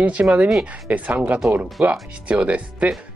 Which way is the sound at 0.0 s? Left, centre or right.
Centre.